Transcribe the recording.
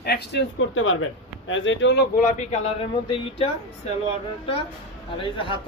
Exchange করতে পারবেন। এটা হলো গোলাপি কালারের মধ্যে ইটা সালোয়ারটা, আর এই যে হাতা।